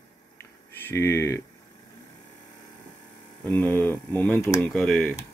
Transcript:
Și în momentul în care